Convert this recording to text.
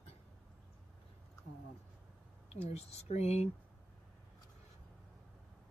There's the screen.